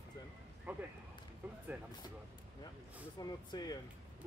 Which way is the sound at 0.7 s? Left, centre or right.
Centre.